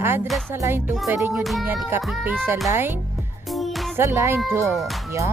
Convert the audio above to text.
Address sa line 2, pwede nyo din yan i-copy paste sa line 2. Yan.